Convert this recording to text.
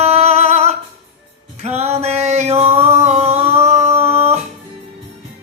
가네요.